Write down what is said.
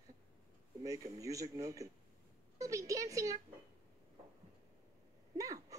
Make a music nook and We'll be dancing. Now,